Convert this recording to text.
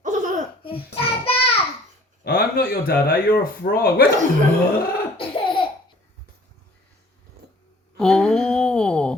Dada. I'm not your dada, you're a frog. 오.